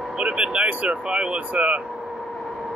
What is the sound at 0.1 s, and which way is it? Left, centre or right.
Speech, right.